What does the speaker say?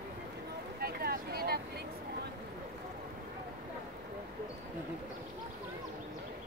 Kijk daar, hier daar links.